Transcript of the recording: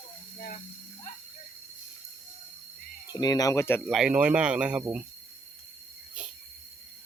ช่วงนี้น้ำก็จะไหลน้อยมากนะครับผม